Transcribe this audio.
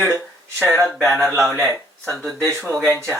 बीड शहरात बॅनर लावले आहेत. संतोष देशमुख यांचे.